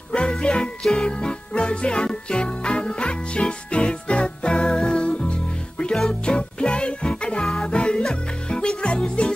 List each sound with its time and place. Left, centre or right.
0.1 s music: centre
7.4 s music: centre
7.7 s music: centre